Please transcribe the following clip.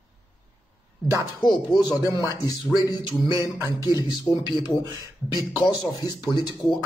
That Hope Uzodinma is ready to maim and kill his own people because of his political